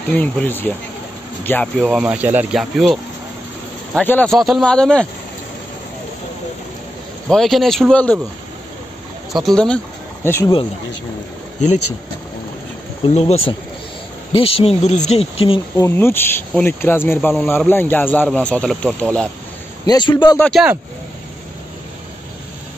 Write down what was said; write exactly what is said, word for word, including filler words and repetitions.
Ming bir yuzga. Gap yo'q ama akalar, gap yo'q. Akalar, sotilmadimi? Boy aka, nechi pul bo'ldi bu? Sotildimi? Nechi pul bo'ldi? besh ming. Yilichi? Qulluq bo'lsin. besh ming bir yuzga ikki ming o'n uch o'n ikki razmer ballonlari bilan, gazlari bilan sotilib o'rtoqlar. Nechi pul bo'ldi akam?